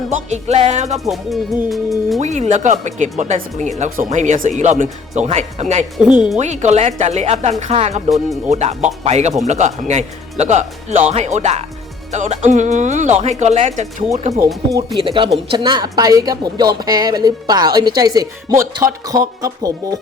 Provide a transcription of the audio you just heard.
บล็อกอีกแล้วครับผมโอ้โห แล้วก็ไปเก็บบอลได้สักนิดแล้วส่งให้มิยาสึอีกรอบหนึ่งส่งให้ทำไงโอ้โหก็แล้วจะ layup ด้านข้างครับโดนโอดะบล็อกไปครับผมแล้วก็ทำไง แล้วก็หลอกให้โอดะแล้วโอดะหลอกให้กอแลจะชูดครับผมพูดผิดนะครับผมชนะไปครับผมยอมแพ้ไปหรือเปล่าเอ้ยไม่ใช่สิหมด shot clock ครับผมโอ้